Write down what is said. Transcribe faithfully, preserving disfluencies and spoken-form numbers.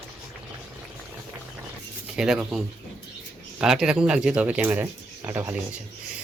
খেয়ে দেখো, খুব কালারটা এরকম লাগছে, তবে ক্যামেরায় কালারটা ভালোই হয়েছে।